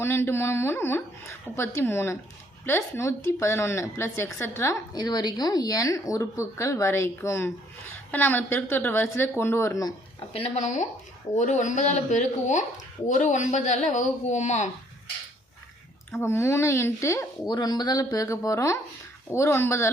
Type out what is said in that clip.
1 into 3 3 3 33 plus 111 plus etcetera இது வரைக்கும் என் உறுப்புக்கள் வரைக்கும். இப்போ நம்ம பெருக்குத்தொடர் வரிசையில் கொண்டு வரணும். அப்போ என்ன பண்ணுவோம்? ஒரு ஒன்பதால் பெருக்குவோம், ஒரு ஒன்பதால் வகுக்குவோமா? அப்போ 3 இன்ட்டு ஒரு ஒன்பதால் பெருக்க போகிறோம், ஒரு ஒன்பதால்.